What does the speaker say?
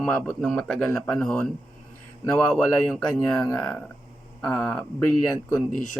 Umabot ng matagal na panahon, nawawala yung kanyang brilliant condition.